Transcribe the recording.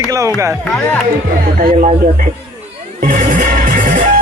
जिंकला ओंकार. पोटाच्या मागं.